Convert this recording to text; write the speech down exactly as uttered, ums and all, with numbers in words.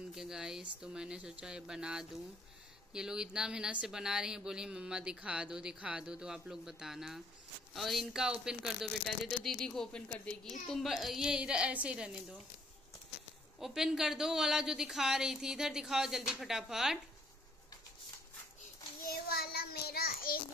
के गाइस, तो मैंने सोचा ये बना दूं। ये लोग इतना मेहनत से बना रहे हैं, बोली मम्मा दिखा दो दिखा दो, तो आप लोग बताना। और इनका ओपन कर दो बेटा, दे दो दीदी को ओपन कर देगी। तुम ये ऐसे ही रहने दो, ओपन कर दो वाला जो दिखा रही थी, इधर दिखाओ जल्दी फटाफट। ये वाला मेरा एक।